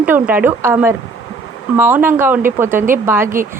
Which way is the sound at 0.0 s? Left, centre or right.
Centre.